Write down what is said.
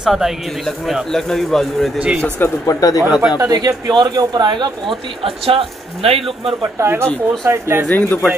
साथ आएगी। लखनवी बाजू रहती है। इसका दुपट्टा दिखाते हैं। दुपट्टा देखिए प्योर के ऊपर आएगा, बहुत ही अच्छा नई लुक में दुपट्टा आएगा, four side ring दुपट्टा।